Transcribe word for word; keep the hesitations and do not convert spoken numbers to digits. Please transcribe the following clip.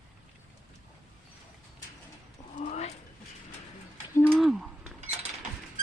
โอ้ย พี่น้อง